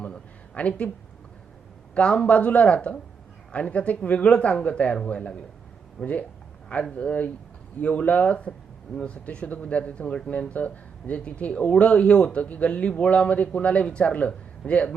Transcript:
म्हणून. आणि ते काम बाजूला राहतं आणि त्याचं एक वेगळंच अंग तयार व्हायला लागलं. म्हणजे आज येवला सत्यशोधक विद्यार्थी संघटनेचं म्हणजे तिथे एवढं हे होतं की गल्ली बोळामध्ये कुणाला विचारलं म्हणजे.